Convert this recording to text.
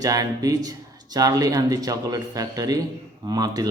Giant Peach, Charlie and the Chocolate Factory, Matilda.